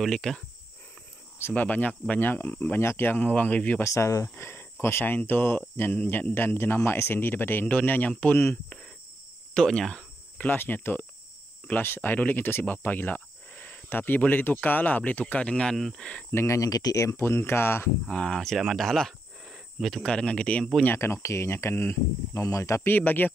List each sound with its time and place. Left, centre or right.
0.0 s speech: centre
1.5 s speech: left
2.8 s speech: left
3.8 s speech: left
9.5 s speech: centre
10.3 s speech: left
16.4 s speech: left
18.0 s speech: centre
19.4 s cricket: centre
19.9 s speech: centre
21.0 s speech: left
22.4 s speech: left
22.8 s speech: left